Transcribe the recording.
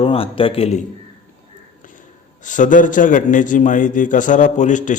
हत्या केली. सदरच्या घटनेची माहिती कसारा पोलीस स्टेशन.